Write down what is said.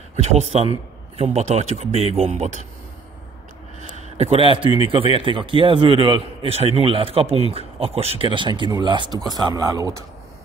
Hogy hosszan nyomva tartjuk a B gombot. Ekkor eltűnik az érték a kijelzőről, és ha egy nullát kapunk, akkor sikeresen kinulláztuk a számlálót.